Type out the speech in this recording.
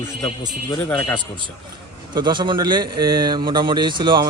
সুতা প্রস্তুত করে তারা কাজ করছে। তো দর্শক মণ্ডলী, মোটামুটি এই ছিল।